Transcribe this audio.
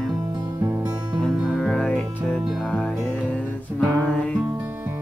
And the right to die is mine.